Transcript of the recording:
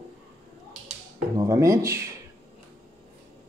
Novamente.